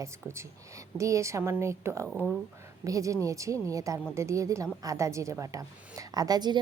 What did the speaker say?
কুচি দিয়ে সামান্য একটু ভেজে নিয়েছি। নিয়ে তার মধ্যে দিয়ে দিলাম আদা জিরে বাটা। আদা জিরে।